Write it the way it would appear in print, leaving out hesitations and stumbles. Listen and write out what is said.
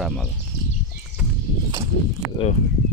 Etu.